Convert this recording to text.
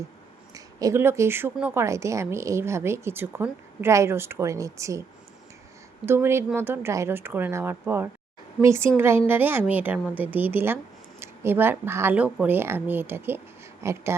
এগুলোকে শুকনো কড়াইতে আমি এইভাবে কিছুক্ষণ ড্রাই রোস্ট করে নিচ্ছি। 2 মিনিট মতো ড্রাই রোস্ট করে নেওয়ার পর মিক্সিং গ্রাইন্ডারে আমি এটার মধ্যে দিয়ে দিলাম। এবার ভালো করে আমি এটাকে একটা